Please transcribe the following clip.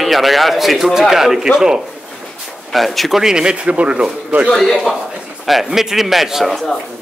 Ragazzi, tutti carichi, su. Cicolini, mettiti pure tu. Mettiti in mezzo.